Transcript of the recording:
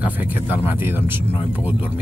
Cafè aquest del matí, doncs no hem pogut dormir.